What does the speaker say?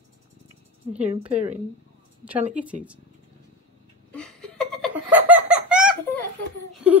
You hear him purring? You trying to eat it?